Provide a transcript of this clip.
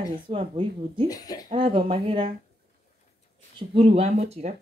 Alice Wambui Bundi arathomagĩra cukuru wa Mũtira.